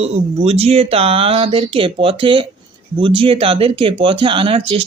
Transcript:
বুঝিয়ে তাদেরকে পথে আনার চেষ্টা।